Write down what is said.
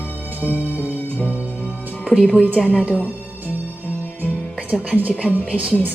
불이 보이지 않아도 그저 간직한 페시미스트.